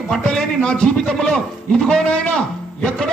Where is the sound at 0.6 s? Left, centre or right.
Left.